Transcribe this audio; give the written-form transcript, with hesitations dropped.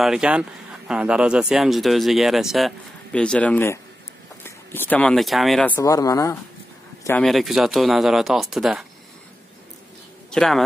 Ekan. Darvozasi ham juda o'ziga yarasha bejirimli. Ikki tomonda kamerasi bor, mana kamera kuzatuv nazorati ostida. Kiramiz.